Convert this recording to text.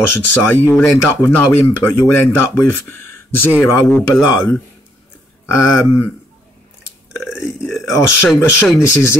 I should say, you will end up with no input. You will end up with zero or below. I assume this is